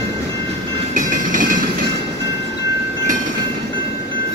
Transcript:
(no speech)